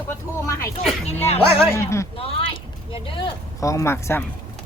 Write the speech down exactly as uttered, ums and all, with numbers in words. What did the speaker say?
ปลาทูมาให้ลูกกินแล้ว เฮ้ยเฮ้ย น้อย อย่าดื้อ ของหมักซ้ำ